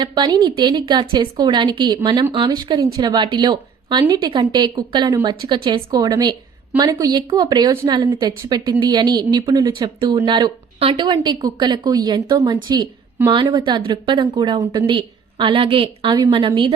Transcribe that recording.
పనిని తేలిగ్గా చేసుకోవడానికి మనం ఆవిష్కరించిన వాటిలో అన్నిటికంటే కుక్కలను మచ్చిక చేసుకోవడమే మనకు ఎక్కువ ప్రయోజనాలను తెచ్చిపెట్టింది అని నిపుణులు చెప్తూ ఉన్నారు. అటువంటి కుక్కలకు ఎంతో మంచి మానవతా దృక్పథం కూడా ఉంటుంది. అలాగే అవి మన మీద